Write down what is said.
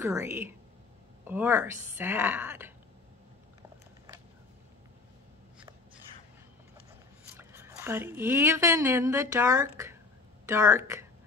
Angry or sad. But even in the dark, dark